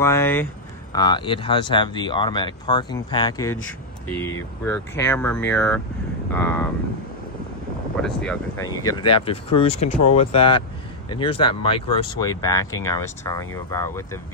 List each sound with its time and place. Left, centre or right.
0.0 s speech: centre
8.0 s speech: centre